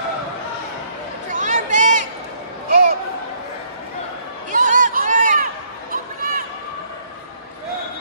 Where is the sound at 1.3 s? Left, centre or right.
Right.